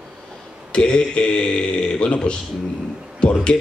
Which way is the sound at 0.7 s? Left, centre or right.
Left.